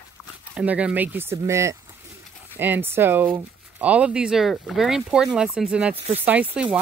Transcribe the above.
And they're going to make you submit. And so all of these are very important lessons, and that's precisely why.